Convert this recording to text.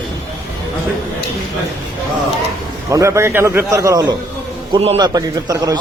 আপনাকে কেন গ্রেপ্তার করা হলো? কোন মামলায় আপনাকে গ্রেপ্তার করা হয়েছে?